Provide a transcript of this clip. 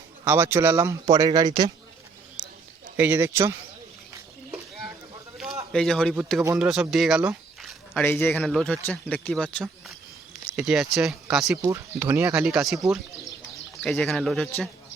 আবার চলে এলাম পরের গাড়িতে। এই যে দেখছো, এই যে হরিপুর থেকে বন্ধুরা সব দিয়ে গেল। আর এই যে এখানে লোড হচ্ছে, দেখতেই পাচ্ছ। এটি যাচ্ছে কাশীপুর, ধনিয়াখালী কাশীপুর। এই যে এখানে লোড হচ্ছে।